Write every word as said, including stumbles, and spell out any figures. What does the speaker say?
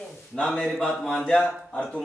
ना मेरी बात मान जा और तू।